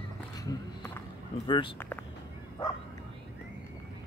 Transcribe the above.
First.